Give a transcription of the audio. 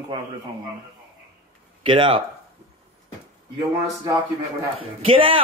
Cooperative homeowner. Get out. You don't want us to document what happened. Get out!